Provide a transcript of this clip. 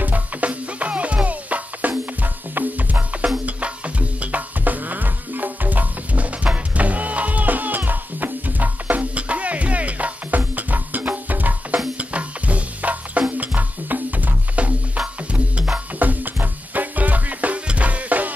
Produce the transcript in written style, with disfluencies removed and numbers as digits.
Make my creep to the